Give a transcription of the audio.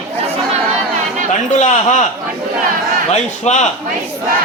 తండులాహ వైశ్వ.